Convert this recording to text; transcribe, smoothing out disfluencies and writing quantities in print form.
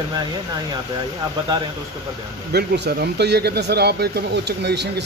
में आई है ना ही यहाँ पे आई है। आप बता रहे हैं तो उसके ऊपर ध्यान दें। बिल्कुल सर, हम तो ये कहते हैं सर आप एक औचक निरीक्षण के।